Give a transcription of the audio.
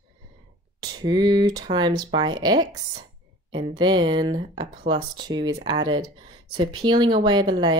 2 times by x, and then a plus 2 is added. So peeling away the layer.